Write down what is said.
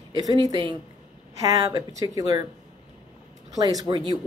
If anything, have a particular place where you